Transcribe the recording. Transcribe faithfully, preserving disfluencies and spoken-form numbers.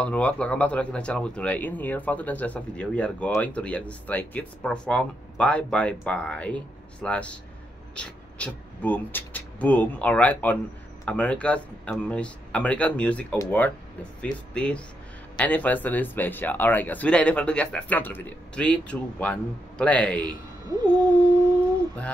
Welcome back to the channel with Today. In here, for today's video, we are going to react to Stray Kids perform Bye Bye Bye slash Chick Chick Boom Chick Chick Boom. Alright, on America's American Music Award, the fiftieth anniversary special. Alright guys, without any further ado, guys, let's go to the video. Three, two, one, play. Woo!